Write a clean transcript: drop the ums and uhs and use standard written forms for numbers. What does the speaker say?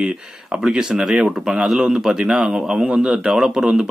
Application நிறைய விட்டுருப்பாங்க. அதில் வந்து பார்த்தீங்கன்னா அவங்க வந்து டெவலப்பர் வந்து.